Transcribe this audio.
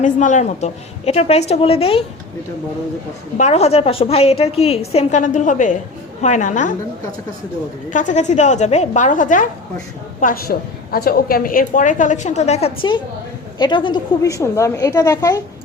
মালার মতো। এটার প্রাইসটা বলে দেই। এটা 12,500। 12,500। ভাই, এটার কি সেম কানের দুল হবে? হয় না, না? কাছাকাছি দেওয়া যাবে। কাছাকাছি দেওয়া যাবে। 12,500। 500। আচ্ছা, ওকে, আমি এর পরের কালেকশনটা দেখাচ্ছি। এটাও কিন্তু খুবই সুন্দর। আমি এটা দেখাই।